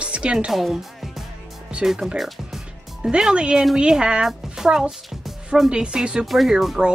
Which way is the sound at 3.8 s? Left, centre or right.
Right.